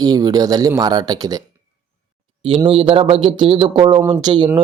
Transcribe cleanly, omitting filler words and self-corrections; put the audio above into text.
ಈ ವಿಡಿಯೋದಲ್ಲಿ ಮಾರಾಟಕ್ಕಿದೆ. ಇನ್ನು ಇದರ ಬಗ್ಗೆ ತಿಳಿದುಕೊಳ್ಳುವ ಮುಂಚೆ ಇನ್ನೂ.